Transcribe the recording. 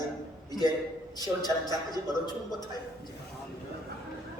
이제 시원찮은 잘 잊어버려 좋은 것 같아요. 이제.